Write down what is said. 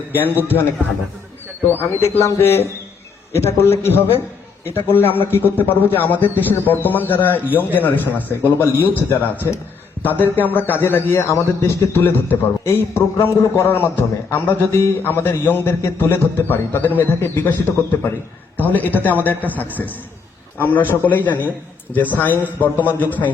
জ্ঞান বুদ্ধি অনেক ভালো। তো আমি দেখলাম যে এটা করলে কি হবে, এটা করলে আমরা কি করতে পারবো যে আমাদের দেশের বর্তমান যারা ইয়ং জেনারেশন আছে, গ্লোবাল ইউথ যারা আছে, তাদেরকে আমরা কাজে লাগিয়ে আমাদের দেশকে তুলে ধরতে পারবো। এই প্রোগ্রামগুলো করার মাধ্যমে আমরা যদি আমাদের ইয়ংদেরকে তুলে ধরতে পারি, তাদের মেধাকে বিকশিত করতে পারি, তাহলে এটাতে আমাদের একটা সাকসেস। আমরা সকলেই জানি যে সায়েন্স, বর্তমান যুগ সায়েন্স।